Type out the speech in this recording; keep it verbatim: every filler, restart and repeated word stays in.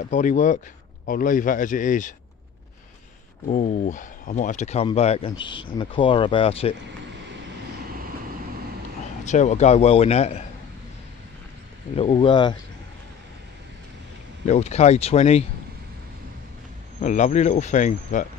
Bodywork, I'll leave that as it is. Oh, I might have to come back and, and inquire about it. I tell you what'll go well in that. A little, uh, little K twenty. A lovely little thing, but